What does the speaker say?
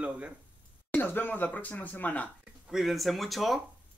Blogger. Y nos vemos la próxima semana. Cuídense mucho.